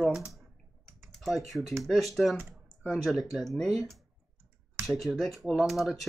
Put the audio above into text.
From PyQt5'ten öncelikle neyi? Çekirdek olanları.